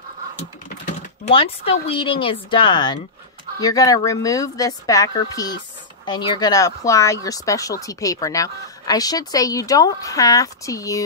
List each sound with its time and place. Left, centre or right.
1.2 s speech: left